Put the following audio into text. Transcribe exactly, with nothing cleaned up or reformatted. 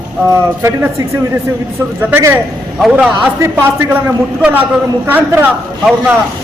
ಆ, ಕಠಿಣ ಶಿಕ್ಷೆ ವಿಧಿಸಿ ವಿಧಿಸೋದ್ರ ಜೊತೆಗೆ ಅವರ ಆಸ್ತಿ ಪಾಸ್ತಿಗಳನ್ನು ಮುಟ್ಗೋಲು ಹಾಕೋದ್ರ ಮುಖಾಂತರ ಅವ್ರನ್ನ.